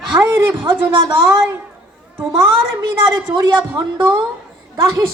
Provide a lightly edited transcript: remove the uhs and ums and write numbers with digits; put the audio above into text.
হায় রে ভজনালয়, তোমার মিনারে চড়িয়া ভণ্ড গাহে।